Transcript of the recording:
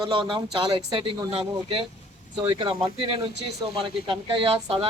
లో ఉన్నాం, చాలా ఎక్సైటింగ్ ఉన్నాము. ఓకే, సో ఇక్కడ మంతిని నుంచి సో మనకి కనకయ్య సదా.